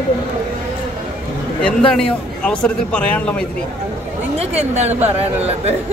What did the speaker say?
എന്താണ് ഈ അവസരത്തിൽ പറയാനുള്ള മൈഥിലി? നിങ്ങൾക്ക് എന്താണ് പറയാനുള്ളത്?